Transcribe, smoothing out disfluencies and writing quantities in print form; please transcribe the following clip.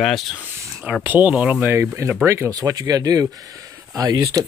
Guys are pulling on them, they end up breaking them. So what you got to do, you just